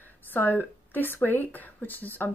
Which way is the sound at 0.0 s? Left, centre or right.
Left.